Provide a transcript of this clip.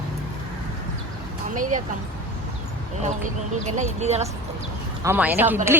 அமைதியா கம். உங்களுக்கு என்ன இட்லி தானே சாப்பிடணும்? ஆமா, எனக்கு இட்லி.